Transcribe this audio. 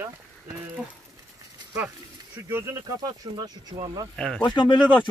Bak şu gözünü kapat şunda, şu çuvalla. Evet. Başkan böyle daha çok.